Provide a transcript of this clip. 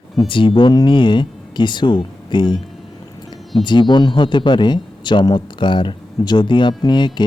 জীবন নিয়ে কিছু উক্তি। জীবন হতে পারে চমৎকার যদি আপনি একে।